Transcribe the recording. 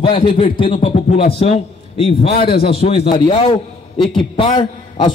Vai revertendo para a população em várias ações na areal, equipar as